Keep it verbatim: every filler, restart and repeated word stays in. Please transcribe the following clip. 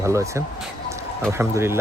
ভালো আছেন। আলহামদুলিল্লাহ।